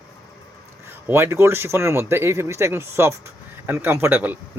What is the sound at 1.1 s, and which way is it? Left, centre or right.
Speech, right.